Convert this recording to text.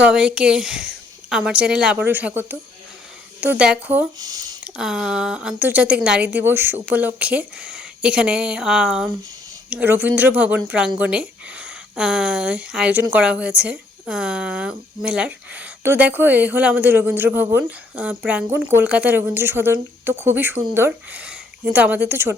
সবাইকে আমার চ্যানেলে আবারও স্বাগত। তো দেখো, আন্তর্জাতিক নারী দিবস উপলক্ষে এখানে রবীন্দ্র ভবন প্রাঙ্গণে আয়োজন করা হয়েছে মেলার। তো দেখো, এই হলো আমাদের রবীন্দ্র ভবন প্রাঙ্গণ। কলকাতা রবীন্দ্র সদন তো খুবই সুন্দর, কিন্তু আমাদের তো ছোট।